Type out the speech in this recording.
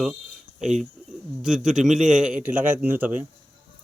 এই দুটি মিলিয়ে এটি লাগাই নিতে হবে।